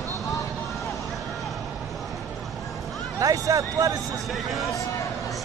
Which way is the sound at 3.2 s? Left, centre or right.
Right.